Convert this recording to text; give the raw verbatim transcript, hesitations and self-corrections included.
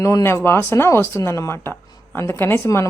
నూనె వాసన వస్తుందన్నమాట. అందుకనేసి మనం.